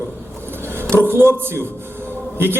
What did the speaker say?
Про хлопців, які